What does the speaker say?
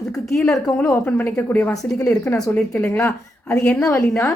அதுக்கு கீழே இருக்கவங்களும் ஓப்பன் பண்ணிக்கக்கூடிய வசதிகள் இருக்குன்னு நான் சொல்லியிருக்கேன் இல்லைங்களா? அது என்ன வழினா,